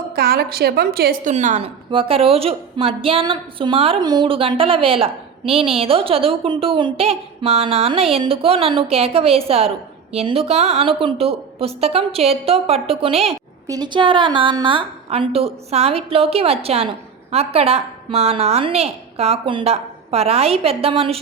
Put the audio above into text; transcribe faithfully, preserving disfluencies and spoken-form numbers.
కాలక్షేపం చేస్తున్నాను. ఒకరోజు మధ్యాహ్నం సుమారు మూడు గంటల వేళ నేనేదో చదువుకుంటూ ఉంటే మా నాన్న ఎందుకో నన్ను కేక వేశారు. ఎందుకా అనుకుంటూ పుస్తకం చేత్తో పట్టుకునే పిలిచారా నాన్నా అంటూ సావిట్లోకి వచ్చాను. అక్కడ మా నాన్నే కాకుండా పరాయి పెద్దమనుషులు.